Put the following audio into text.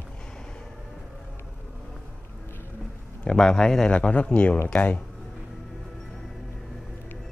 Các bạn thấy đây là có rất nhiều loại cây.